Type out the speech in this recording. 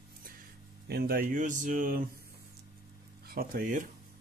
And I use hot air.